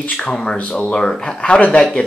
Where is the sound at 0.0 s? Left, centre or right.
Left; by 1.4 s centre.